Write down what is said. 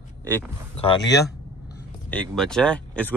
एक खा लिया, एक बचा है, इसको।